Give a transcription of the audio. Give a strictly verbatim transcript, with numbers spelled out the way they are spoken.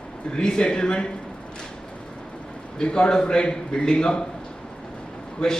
Resettlement, record of right building up, question.